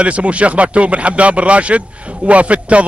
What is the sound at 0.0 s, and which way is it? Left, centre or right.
A man's voice, right.